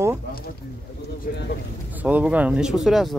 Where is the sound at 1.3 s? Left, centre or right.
Left.